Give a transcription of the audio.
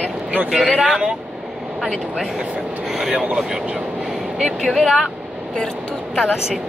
Noi che arriviamo? Alle 2. Perfetto, arriviamo con la pioggia. E pioverà per tutta la settimana.